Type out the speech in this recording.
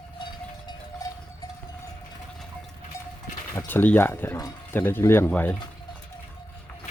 อัจฉริยะแท้ จั่งใดจึงเลี้ยงไหว